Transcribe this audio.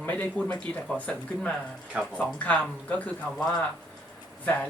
ไม่ได้พูดเมื่อกี้แต่ขอเสริมขึ้นมา ครับผม สองคำก็คือคำว่า